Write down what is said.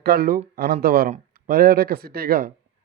కళ్ళు అనంతవరం పర్యాటక సిటీగా.